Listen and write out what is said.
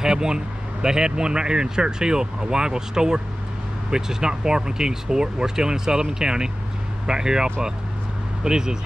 They had one right here in Church Hill, a Weigel store, which is not far from Kingsport. We're still in Sullivan County, right here off of, what is this,